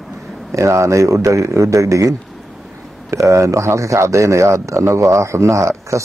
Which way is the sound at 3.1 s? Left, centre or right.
Right.